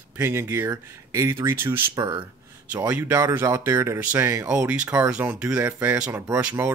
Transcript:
Pinion gear, 83-2 spur. So all you doubters out there that are saying, oh, these cars don't do that fast on a brush motor.